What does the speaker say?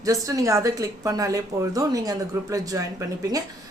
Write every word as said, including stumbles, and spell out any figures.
Just நீங்கள் அதை click பண்ணாலே போதும், நீங்கள் அந்த குரூப்பில் ஜாயின் பண்ணிப்பீங்க.